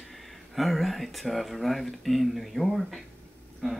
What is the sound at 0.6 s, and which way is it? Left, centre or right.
Speech, centre.